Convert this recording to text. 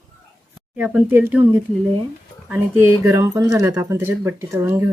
ते आपण तेल ठेवून घेतलेलं आहे आणि ते गरम पण झालं, तर आपण त्याच्यात बट्टी तळून घेऊ.